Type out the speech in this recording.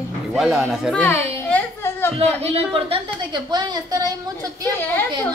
Igual la van a hacer bien. Eso es lo Y lo importante es de que pueden estar ahí mucho tiempo, que